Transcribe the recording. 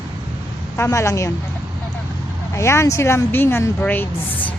Tama lang yun. Ayan, si Lambingan Bridge.